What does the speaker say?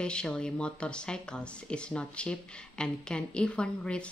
Especially motorcycles, is not cheap and can even reach